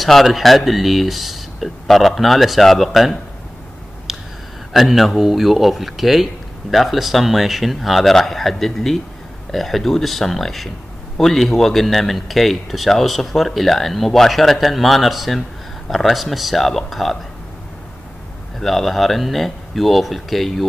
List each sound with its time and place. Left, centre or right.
0.0 s speech: centre
4.7 s speech: centre
18.6 s speech: centre